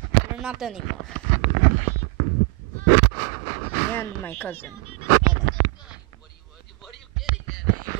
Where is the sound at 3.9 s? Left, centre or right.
Centre.